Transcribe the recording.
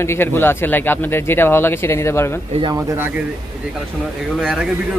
টি শার্টগুলো আছে, লাইক আপনাদের যেটা ভালো লাগে সেটা নিতে পারবেন। এই যে আমাদের আগের এই যে কালেকশন, এগুলো এর আগের ভিডিও।